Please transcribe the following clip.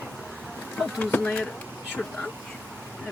Koltuğumuzun ayarı şuradan.